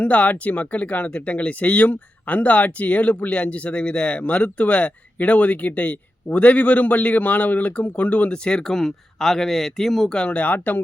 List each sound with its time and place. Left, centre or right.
0.0 s speech: left